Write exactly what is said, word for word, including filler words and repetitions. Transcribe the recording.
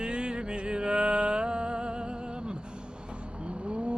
Bilmirəm.